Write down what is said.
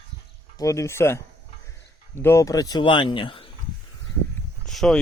От і все. До опрацювання. Що?